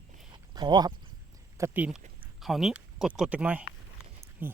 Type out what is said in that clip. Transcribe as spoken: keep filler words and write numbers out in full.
พอครับ กระตีนเขานี้กดกดจักหน่อย นี่